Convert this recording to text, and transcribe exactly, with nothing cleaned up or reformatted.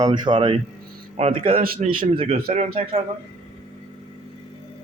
Lazım şu arayı. Ona dikkat edin. Şimdi işimizi gösteriyorum tekrardan.